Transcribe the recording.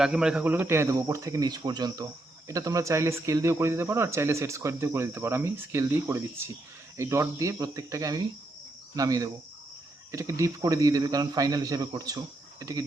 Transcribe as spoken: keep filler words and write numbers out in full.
দ্রাঘিমা রেখাগুলোকে টেনে দেবো ওপর থেকে নিচ পর্যন্ত। এটা তোমরা চাইলে স্কেল দিয়েও করে দিতে পারো, আর চাইলে সেট স্কোয়ার দিয়েও করে দিতে পারো। আমি স্কেল দিয়েই করে দিচ্ছি। এই ডট দিয়ে প্রত্যেকটাকে আমি নামিয়ে দেবো। এটাকে ডিপ করে দিয়ে দেবে, কারণ ফাইনাল হিসেবে করছো। এটাকে।